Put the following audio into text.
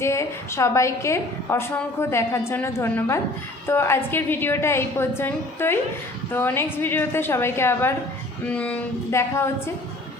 যে সবাইকে অসংখ্য দেখার জন্য ধন্যবাদ। তো আজকের ভিডিওটা এই পর্যন্তই। তো নেক্সট ভিডিওতে সবাইকে আবার দেখা হচ্ছে।